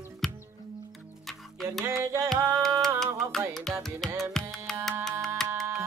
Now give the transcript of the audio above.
Yernya jaya wa faida binemeya.